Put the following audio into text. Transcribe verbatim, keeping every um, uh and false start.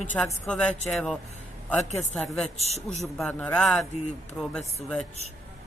Glumičarsko već, evo, orkestar već užurbano radi, probe su već.